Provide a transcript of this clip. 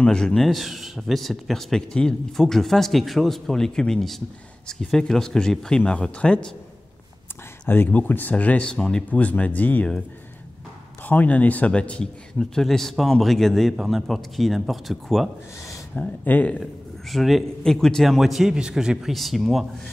Ma jeunesse, j'avais cette perspective, il faut que je fasse quelque chose pour l'œcuménisme. Ce qui fait que lorsque j'ai pris ma retraite, avec beaucoup de sagesse, mon épouse m'a dit prends une année sabbatique, ne te laisse pas embrigader par n'importe qui, n'importe quoi. Et je l'ai écouté à moitié puisque j'ai pris 6 mois.